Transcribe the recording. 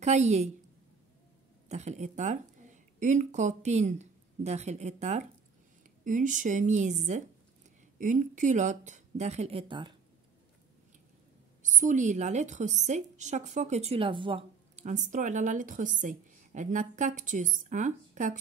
Cahier داخل إطار، une copine داخل إطار، une chemise، une culotte داخل إطار. Souligne la lettre C chaque fois que tu la vois. غنسطرو على la lettre C. عندنا cactus، un.